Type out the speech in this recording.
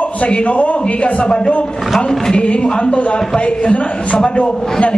Sa Ginoo gikan Sabado hang gihimo anto pay na Sabado nya.